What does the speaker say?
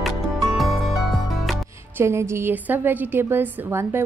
चलें जी, ये सब vegetables one by